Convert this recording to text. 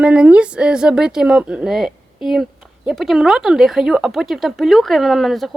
У мене ніс забитий, і я потім ротом дихаю, а потім там пилюка, і вона в мене заходить.